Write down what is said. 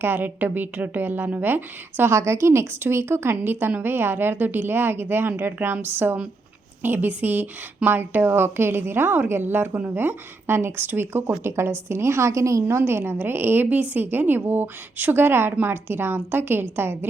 Carrot, beetroot ಎಲ್ಲನೂ. So ಹಾಗಾಗಿ next week ಖಂಡಿತನೂ ಯಾರ್ಯಾರ್ದು delay ಆಗಿದೆ, 100 grams ABC malt ಕೇಳಿದ್ದೀರಾ, ಅವ್ರಿಗೆಲ್ಲರಿಗೂ ನಾನು ನೆಕ್ಸ್ಟ್ ವೀಕು ಕೊಟ್ಟು ಕಳಿಸ್ತೀನಿ. ಹಾಗೆಯೇ ಇನ್ನೊಂದು ಏನಂದರೆ, ABCಗೆ ನೀವು ಶುಗರ್ ಆ್ಯಡ್ ಮಾಡ್ತೀರಾ ಅಂತ ಕೇಳ್ತಾ ಇದ್ರಿ.